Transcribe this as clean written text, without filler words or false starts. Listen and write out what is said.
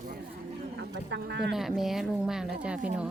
เอาไปตั้งหน้า คุณน่ะแม่ลงมาแล้วจ้าพี่น้อง